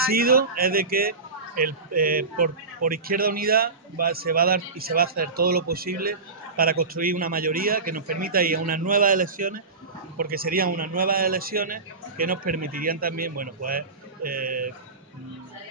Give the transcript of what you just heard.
Sido es de que por Izquierda Unida se va a dar y se va a hacer todo lo posible para construir una mayoría que nos permita ir a unas nuevas elecciones, porque serían unas nuevas elecciones que nos permitirían también, bueno, pues.